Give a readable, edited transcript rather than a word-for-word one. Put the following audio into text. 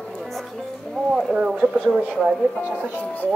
Блинский, но уже пожилой человек, он сейчас очень